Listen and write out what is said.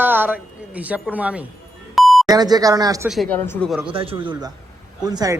আর হিসাব করবো আমি। এখানে যে কারণে আসছো সেই কারণে শুরু করো। কোথায় ছবি তুলবা, কোন সাইড?